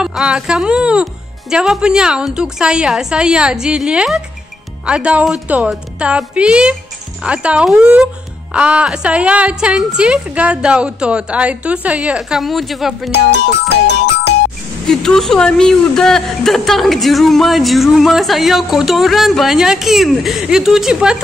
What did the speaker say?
Kamu jawabnya untuk saya. Saya jelek, ada otot. Tapi atau saya cantik, gak ada otot. Itu saya, kamu jawabnya untuk saya. Itu suami udah datang di rumah saya kotoran banyakin. Itu cepat.